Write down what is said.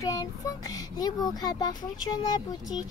旋风，离不开暴风圈来不及。